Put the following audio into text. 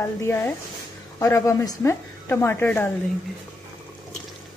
डाल दिया है और अब हम इसमें टमाटर डाल देंगे।